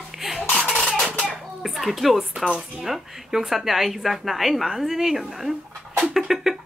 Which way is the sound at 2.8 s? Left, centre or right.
Centre.